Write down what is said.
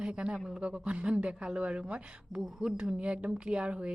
সেইকাৰণে আপোনালোকক অকণমান দেখালোঁ। আৰু মই বহুত ধুনীয়া, একদম ক্লিয়াৰ হৈ।